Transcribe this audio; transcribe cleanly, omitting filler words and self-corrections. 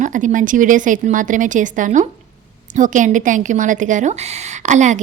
అది మంచి వీడియోస్ అయితే మాత్రమే చేస్తాను. ఓకే అండి, thank you Malathi గారు. అలాగే.